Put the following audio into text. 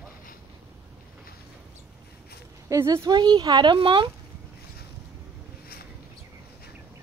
Is this where he had him, Mom?